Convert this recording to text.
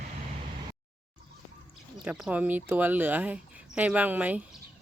จะพอมีตัวเหลือให้บ้างไหม